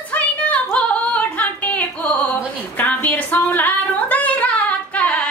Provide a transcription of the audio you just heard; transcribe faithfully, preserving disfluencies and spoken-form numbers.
छैन भो ढाँटेको, कहाँ बिर्सौला रुँदै रातका।